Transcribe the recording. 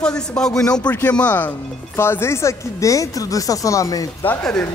Fazer esse bagulho não, porque, mano, fazer isso aqui dentro do estacionamento da academia.